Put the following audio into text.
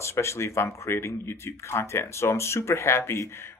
Especially if I'm creating YouTube content. So I'm super happy